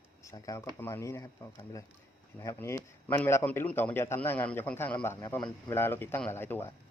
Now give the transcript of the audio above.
สายกาวก็ประมาณนี้นะครับก็พันไปเลยเห็นไหมครับอันนี้มันเวลาพอมันเป็นรุ่นเก่ามันจะทำหน้างานมันจะค่อนข้างลำบากนะเพราะมันเวลาเราติดตั้งหลายๆตัว